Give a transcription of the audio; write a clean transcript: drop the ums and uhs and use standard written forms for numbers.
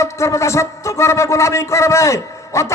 করবে, দাসত্ব করবে, গোলামি করবে।